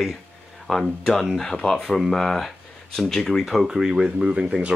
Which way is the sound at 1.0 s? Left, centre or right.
Centre.